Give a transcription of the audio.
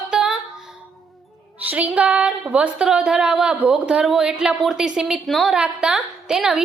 શૃંગાર, વસ્ત્ર ધરાવવા, ભોગ ધરવો એટલા પૂરતી સીમિત ન રાખતા તેના.